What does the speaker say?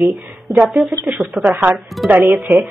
জাতীয় ক্ষেত্রে সুস্থতার হার দাঁড়িয়েছে।